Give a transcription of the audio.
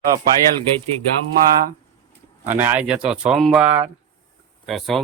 પાયલ ગઈ હતી ગામમાં અને આજે તો સોમવાર, તો.